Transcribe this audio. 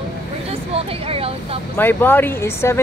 We're just walking around tapos My body is 7.